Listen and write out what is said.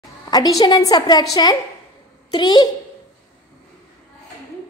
Addition and subtraction. 3.